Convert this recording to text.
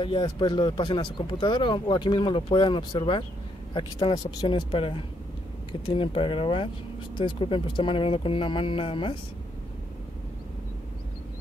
Ya después lo pasen a su computadora o aquí mismo lo puedan observar. Aquí están las opciones que tienen para grabar. Ustedes disculpen, pero estoy maniobrando con una mano nada más.